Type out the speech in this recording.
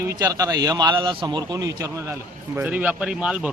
विचार करा, या मालाला समोर कोणी विचारून राहिलं तरी व्यापारी माल भरून.